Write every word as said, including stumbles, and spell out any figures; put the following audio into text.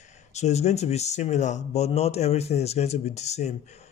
So it's going to be similar, but not everything is going to be the same.